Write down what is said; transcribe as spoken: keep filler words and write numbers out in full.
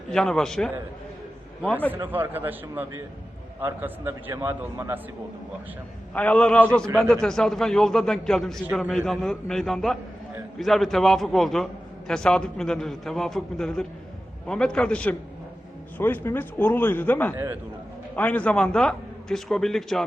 Yanı başı. Evet. Muhammed Sınıf arkadaşımla bir arkasında bir cemaat olma nasip oldu bu akşam. Ay Allah razı olsun. Ben de Teşekkür ederim. tesadüfen yolda denk geldim sizlere Teşekkür meydanda, meydanda. Evet. Güzel bir tevafuk oldu. Tesadüf mü denir, tevafuk mu denilir? Muhammed kardeşim, soy ismimiz Urulu'ydu değil mi? Evet Urul. Aynı zamanda Fiskobirlik.